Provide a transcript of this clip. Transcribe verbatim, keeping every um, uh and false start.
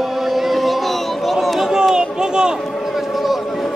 보고 보고 보고.